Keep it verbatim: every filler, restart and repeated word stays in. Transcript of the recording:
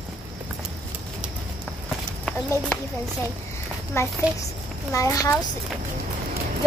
Or maybe even say, my fix, my house.